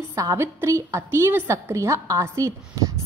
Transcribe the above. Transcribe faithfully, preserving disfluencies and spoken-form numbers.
सावित्री अतीव सक्रिया आसीत्।